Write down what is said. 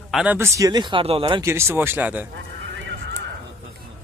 Ana biz keldik, xaridorlar ham kelishni boshladi.